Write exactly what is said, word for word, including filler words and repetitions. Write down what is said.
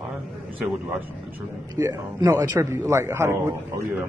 You said what do I contribute? Yeah. Um, No, attribute. Like how do what, oh, oh yeah.